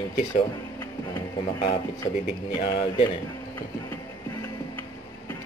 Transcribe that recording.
Cheese, oh. Ang kumakapit sa bibig ni Alden eh.